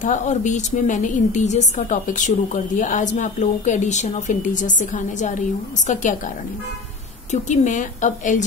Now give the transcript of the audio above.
था और बीच में मैंने इंटीजर्स का टॉपिक शुरू कर दिया। आज मैं आप लोगों को addition of integers सिखाने जा रही हूँ। उसका क्या कारण है? क्योंकि मैं अब